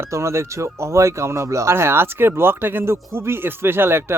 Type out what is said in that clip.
তোমরা দেখছো অভয় কামনা ব্লগ। আর হ্যাঁ, আজকের ব্লগটা কিন্তু খুবই স্পেশাল একটা।